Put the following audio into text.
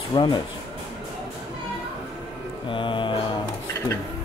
Run it. Spin.